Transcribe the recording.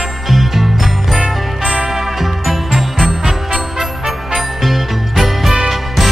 (no speech)